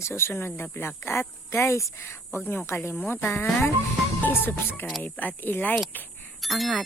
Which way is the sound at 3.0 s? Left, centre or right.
Left.